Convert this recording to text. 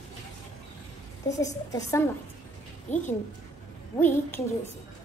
This is the sunlight. We can use it.